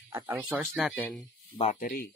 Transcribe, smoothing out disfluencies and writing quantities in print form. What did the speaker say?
At ang source natin, battery.